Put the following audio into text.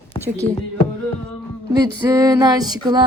Çok iyi. Bütün aşklar.